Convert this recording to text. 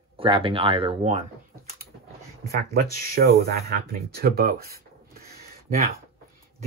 grabbing either one. In fact, let's show that happening to both. Now,